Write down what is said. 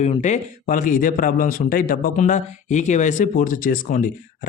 ఉంటే వాళ్ళకి ఇదే ప్రాబ్లమ్స్ ఉంటాయి. తప్పకుండా ఈకేవైసీ పూర్తి చేసుకోండి.